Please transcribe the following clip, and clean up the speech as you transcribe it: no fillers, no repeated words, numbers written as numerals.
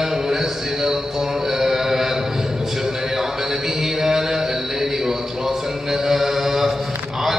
منزل القرآن، وفقنا للعمل به آناء الليل وأطراف النهار.